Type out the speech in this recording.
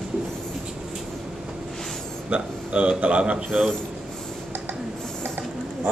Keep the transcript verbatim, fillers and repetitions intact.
ដាក់តឡើងងាប់ឈើ។